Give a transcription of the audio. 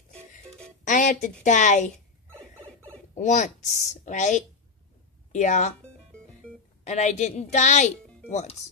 I have to die once, right? Yeah. And I didn't die once.